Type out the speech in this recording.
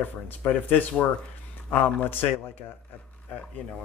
Difference. But if this were, let's say, like a you know,